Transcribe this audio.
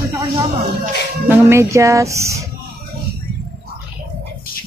Mga medyas.